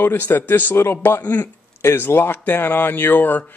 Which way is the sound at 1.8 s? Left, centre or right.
Left.